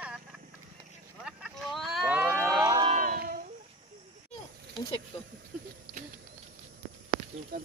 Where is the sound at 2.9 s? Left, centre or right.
Right.